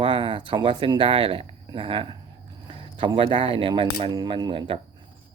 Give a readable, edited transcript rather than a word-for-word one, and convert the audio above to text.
ว่าเส้นได้แหละนะฮะ คำว่าได้เนี่ยมันเหมือนกับ